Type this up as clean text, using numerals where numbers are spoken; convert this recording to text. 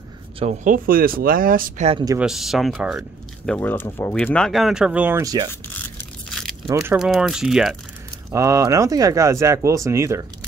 So hopefully this last pack can give us some card that we're looking for. We have not gotten a Trevor Lawrence yet. No Trevor Lawrence yet. And I don't think I got Zach Wilson either.